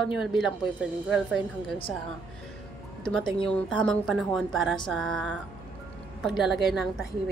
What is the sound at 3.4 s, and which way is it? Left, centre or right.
A woman's voice, centre.